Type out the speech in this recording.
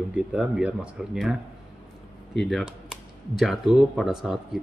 Kita biar maskernya tidak jatuh pada saat kita.